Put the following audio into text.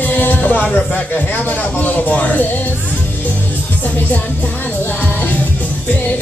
Come on, Rebecca, ham it up a little more. Some time kinda lie.